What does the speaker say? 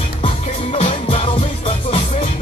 I came to win, battle me, that's a sin.